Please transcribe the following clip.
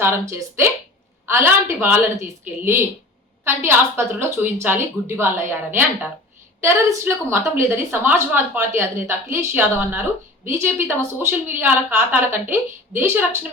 చేస్తే అలాంటి వాళ్ళను తీసుకెళ్లి కంటి ఆసుపత్రిలో చూయించాలి, గుడ్డి వాళ్ళయ్యారని అంటారు. టెర్రరిస్టులకు మతం లేదని సమాజ్వాదీ పార్టీ అధినేత అఖిలేష్ యాదవ్ అన్నారు. బీజేపీ తమ సోషల్ మీడియాల ఖాతాల కంటే దేశ రక్షణ